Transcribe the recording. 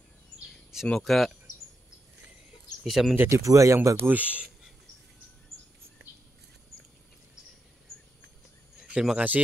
Semoga bisa menjadi buah yang bagus. Terima kasih.